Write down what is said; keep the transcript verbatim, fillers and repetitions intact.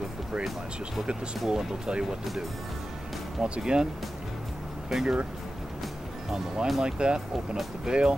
With the braid lines. Just look at the spool and it'll tell you what to do. Once again, finger on the line like that, open up the bail.